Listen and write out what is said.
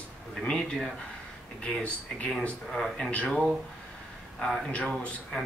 The media, against NGOs. And.